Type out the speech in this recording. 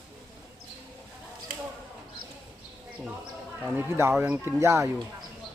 โอ้ตอนนี้พี่ดาวยังกินหญ้าอยู่